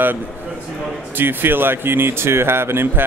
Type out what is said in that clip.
Do you feel like you need to have an impact?